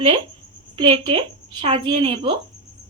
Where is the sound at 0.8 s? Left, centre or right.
Centre.